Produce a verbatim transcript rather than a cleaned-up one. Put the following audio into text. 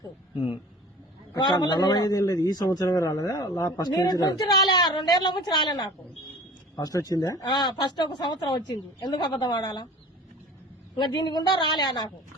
ఉమ్. అక్క, నలభై ఐదు ఏళ్ళు ఈ సంవత్సరమే రాలేదా? లా ఫస్ట్ నుంచి రాలేదా? నుంచి రాలే, రెండేళ్ల నుంచి రాలే నాకు. ఫస్ట్ వచ్చిందా? ఆ ఫస్ట్ ఒక సంవత్సరం వచ్చింది. ఎందుకు అబద్ధం ఆడాలా? ఇంకా దీని గుండా రాలే నాకు.